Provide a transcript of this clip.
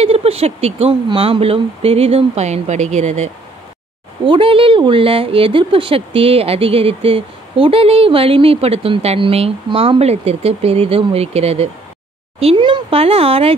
எதிர்ப்பு சக்திக்கும் மாம்பழம் பெரிதும் பயன்படுகிறது. உடலில் உள்ள எதிர்ப்பு சக்தியை அதிகரித்து உடலை வலிமைப்படுத்தும் தன்மை மாம்பழத்திற்கு பெரிதும் இருக்கிறது. இன்னும் பல ஆராய்ச்சி.